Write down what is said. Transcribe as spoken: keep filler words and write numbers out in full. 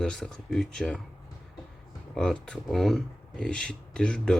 Yazarsak üç A artı on eşittir dört.